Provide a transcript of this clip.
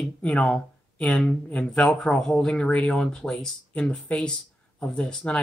you know, in Velcro holding the radio in place in the face of this. And then I